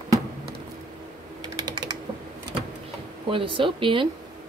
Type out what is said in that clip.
Pour the soap in.